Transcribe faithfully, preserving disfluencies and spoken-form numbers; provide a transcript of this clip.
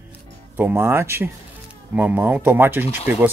Tomate, mamão. Tomate a gente pegou.